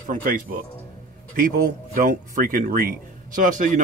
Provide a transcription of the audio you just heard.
From Facebook. People don't freaking read. So I said, you know